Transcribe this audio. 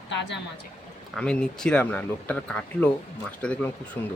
তাজা মাছ একদম। আমি নিচ্ছিলাম না, লোকটার কাটলো মাছটা, দেখলাম খুব সুন্দর।